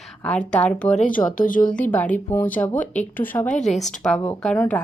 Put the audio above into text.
আর তারপরে যত জলদি বাড়ি পৌঁছাবো একটু সবাই রেস্ট পাবো, কারণ।